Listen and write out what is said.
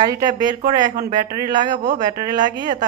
গাড়িটা বের করে এখন ব্যাটারি লাগাবো, ব্যাটারি লাগিয়ে।